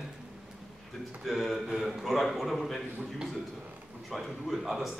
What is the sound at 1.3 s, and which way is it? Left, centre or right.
A man's voice, centre.